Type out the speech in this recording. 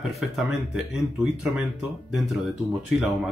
Perfectamente en tu instrumento, dentro de tu mochila o